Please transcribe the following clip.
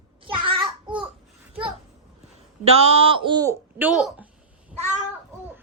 จาอุจุ ดออุดุ ดาอุ